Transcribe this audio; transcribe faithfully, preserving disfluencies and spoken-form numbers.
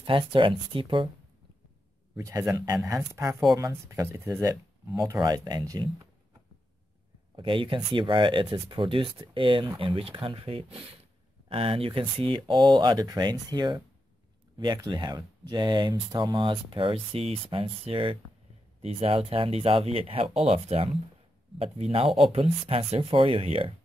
Faster and steeper, which has an enhanced performance because it is a motorized engine. Okay, you can see where it is produced in, in which country, and you can see all other trains here. We actually have James, Thomas, Percy, Spencer, Diesel ten, Diesel, we have all of them, but we now open Spencer for you here.